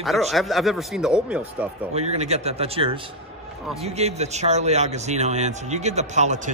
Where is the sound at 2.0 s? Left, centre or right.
Right.